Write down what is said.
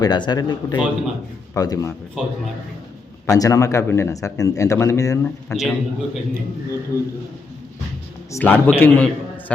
Sir లేకుంటే ఫౌతి మార్పిడి. పౌతి మార్పిడి. ఫౌతి మార్పిడి. పంచనామా కాపీ ఉండేనా సార్? ఎంతమంది మీద ఉన్నాయి పంచనామా? లేదు, ముగ్గురు పెరిగినాయి. Slot booking sir.